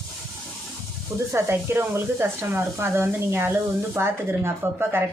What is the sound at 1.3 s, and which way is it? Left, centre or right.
Speech, right.